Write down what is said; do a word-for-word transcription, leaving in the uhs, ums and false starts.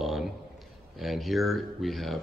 On, and here we have.